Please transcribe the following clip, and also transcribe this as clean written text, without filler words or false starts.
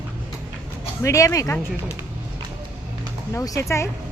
Medium आहे का? 900चा आहे.